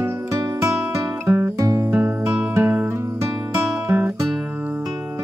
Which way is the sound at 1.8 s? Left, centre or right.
Right.